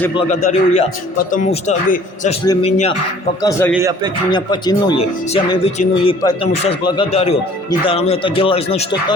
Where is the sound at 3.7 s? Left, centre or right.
Centre.